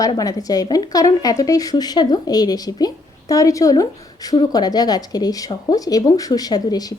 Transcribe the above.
বানাতে চাইবেন, কারণ এতটাই সুস্বাদু এই রেসিপি। তাহলে চলুন শুরু করা যাক আজকের এই সহজ এবং সুস্বাদু রেসিপি।